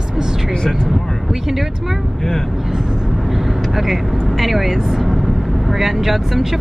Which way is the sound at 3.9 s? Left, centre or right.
Centre.